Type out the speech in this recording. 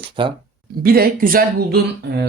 Bir de güzel bulduğun